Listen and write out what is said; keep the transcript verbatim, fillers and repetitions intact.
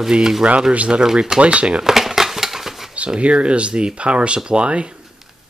The routers that are replacing it. So here is the power supply.